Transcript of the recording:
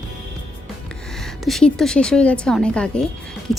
তো শীত তো শেষ হয়ে গেছে অনেক আগে।